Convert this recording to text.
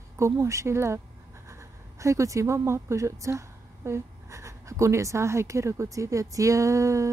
Kuv muag si lawm, hais kuv txiv mob mob pw saum txaj. Kuv niam xav hais kiag rau kuv txiv tias txiv,